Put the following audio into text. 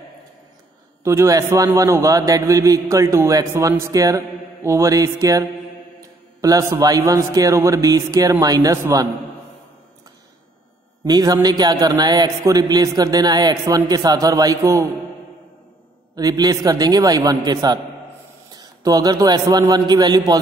तो जो S11 होगा that will be equal to x1 square over a square plus y1 square over b square minus 1। Means हमने क्या करना है, x को रिप्लेस कर देना है x1 के साथ और y को रिप्लेस कर देंगे y1 के साथ। तो अगर तो S11 की वैल्यू।